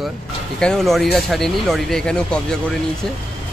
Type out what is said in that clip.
এখানেও লরিরা ছাড়েনি, লরিরা এখানেও কবজা করে নিয়েছে।